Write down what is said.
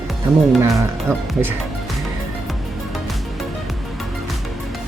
ถ้ามงนาเออไม่ใช่